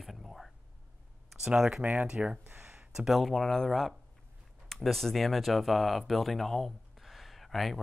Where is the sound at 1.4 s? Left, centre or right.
Centre.